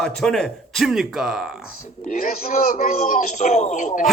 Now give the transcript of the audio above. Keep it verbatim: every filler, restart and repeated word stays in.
전해집니까? 예수 그리스도.